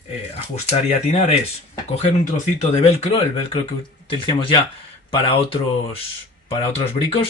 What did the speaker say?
Ajustar y atinar es coger un trocito de velcro, el velcro que utilicemos ya para otros bricos.